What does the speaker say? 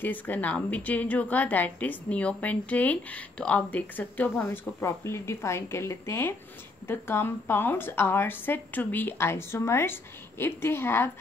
इसका नाम भी चेंज होगा, that is neopentane. तो आप देख सकते हो, अब हम इसको प्रॉपरली डिफाइन कर लेते हैं। The compounds are said to be isomers if they have